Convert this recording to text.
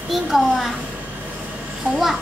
邊個啊？好啊。